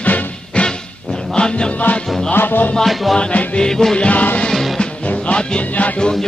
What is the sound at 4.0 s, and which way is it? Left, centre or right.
Music, left.